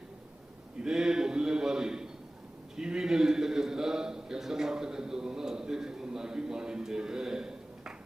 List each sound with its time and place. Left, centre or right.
0.8 s a man's voice: centre